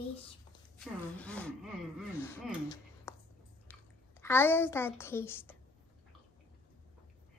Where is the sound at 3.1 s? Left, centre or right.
Centre.